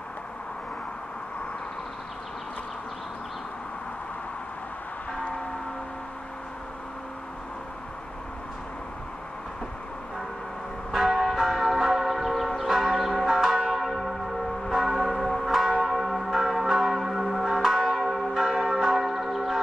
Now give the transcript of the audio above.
(no speech)